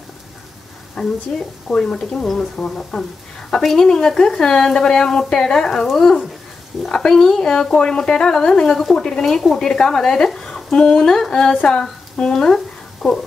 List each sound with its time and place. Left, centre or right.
1.0 s speech: centre
1.7 s speech: centre
2.9 s speech: centre
3.4 s speech: centre
5.9 s speech: centre
9.2 s a woman's voice: centre
13.0 s speech: centre